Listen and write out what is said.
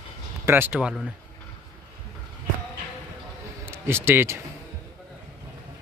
Trust वालों ने। Stage.